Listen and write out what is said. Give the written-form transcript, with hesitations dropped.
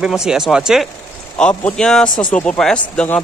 Masih SOHC, outputnya 120 PS dengan